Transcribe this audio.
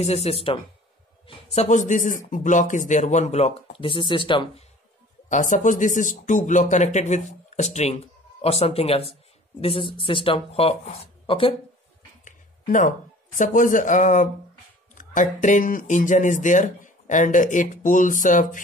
This is system. Suppose this is block is there, one block, this is system. Suppose this is two block connected with a string or something else. This is system. Okay. Now suppose a train engine is there and it pulls a